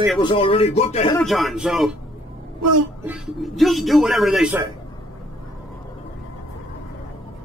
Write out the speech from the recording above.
It was already booked ahead of time, so, well, just do whatever they say.